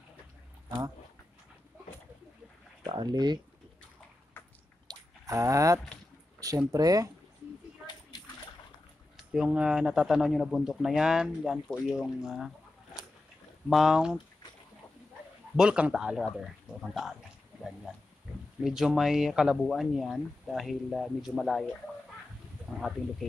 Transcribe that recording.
Ha? Taal Lake. At syempre, yung natatanaw nyo na bundok na yan, yan po yung Mount Bulkang Taal, rather. Bulkang Taal. Yan, yan. Medyo may kalabuan yan dahil medyo malayo ang ating location.